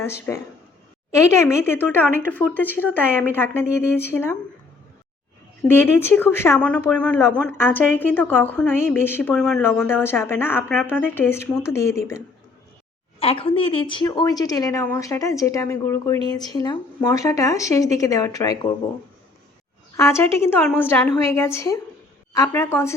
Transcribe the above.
আসবে। এই টাইমে তেঁতুলটা অনেকটা ফুটতে ছিল, তাই আমি ঢাকনা দিয়ে দিয়েছিলাম। দিয়ে দিচ্ছি খুব সামান্য পরিমাণ লবণ। আচারে কিন্তু কখনোই বেশি পরিমাণ লবণ দেওয়া যাবে না, আপনারা আপনাদের টেস্ট মতো দিয়ে দিবেন। এখন দিয়ে দিচ্ছি ওই যে টেলে নেওয়া মশলাটা, যেটা আমি গুঁড়ো করে নিয়েছিলাম। মশলাটা শেষ দিকে দেওয়ার ট্রাই করব। আচারটা কিন্তু অলমোস্ট ডান হয়ে গেছে। আপনারা।